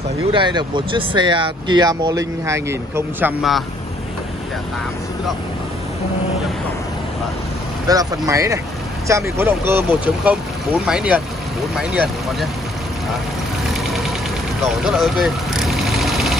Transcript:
Sở hữu đây được một chiếc xe Kia Morning 2008 số tự động. Đây là phần máy này, trang bị khối động cơ 1.0, 4 máy liền, 4 máy liền các con nhé. Nổ rất là ok.